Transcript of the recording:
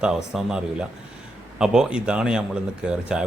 അവസ്ഥ ഒന്നും അറിയില്ല. അപ്പോൾ ഇതാണ് നമ്മളിന്ന് കയറി ചായ.